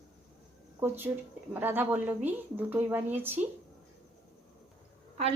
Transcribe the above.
কচুর রাধাবল্লভী দুটোই বানিয়েছি। আর।